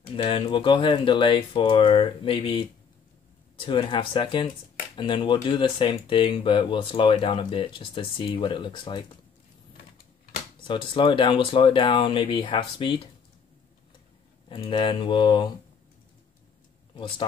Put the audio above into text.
And then we'll go ahead and delay for maybe 2.5 seconds, and then we'll do the same thing, but we'll slow it down a bit just to see what it looks like. So to slow it down, we'll slow it down maybe half speed, and then we'll stop.